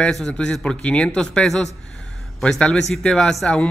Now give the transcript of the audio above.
Pesos. Entonces por 500 pesos, pues tal vez sí te vas a un